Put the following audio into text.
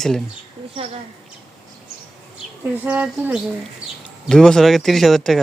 ছিলেন? 30,000। 30,000 তুলেছে। 2 বছর আগে 30,000 টাকা।